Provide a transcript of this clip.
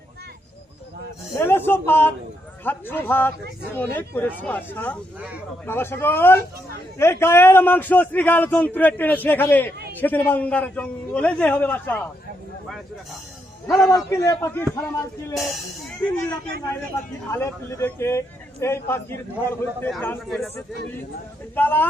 মেলেছো পাত, খাচ্ছ ভাত, মনে করেছো আশা। বাবা সকল, এই গায়ের মাংস শ্রীগাল যন্ত্রে টেনে ছিঁড়ে খাবে, সেদিন বান্দার জঙ্গলে যে হবে বাসা। সালামাল কিলে পাখি সালামাল কিলে, পিঞ্জিরাতে নাইরে পাখি আলে তুলিবে কে? এই পাখির ধর হইতে দান করেছে চুরি। ডালা।